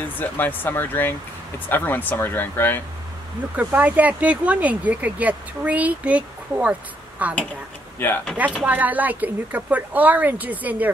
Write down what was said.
Is my summer drink. It's everyone's summer drink, right? You could buy that big one and you could get 3 big quarts out of that. Yeah. That's why I like it. You could put oranges in there.